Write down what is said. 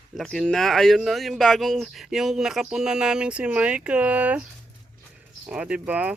Laki na. Ayun na, yung bagong, yung nakapuna namin si Michael. O, di ba?